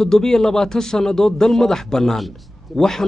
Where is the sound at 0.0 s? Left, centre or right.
Centre.